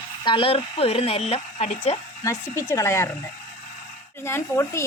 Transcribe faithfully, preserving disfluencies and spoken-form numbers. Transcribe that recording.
തളിർപ്പ് വരുന്ന എല്ലാം കടിച്ച് നശിപ്പിച്ച് കളയാറുണ്ട്. ഞാൻ പോട്ട്.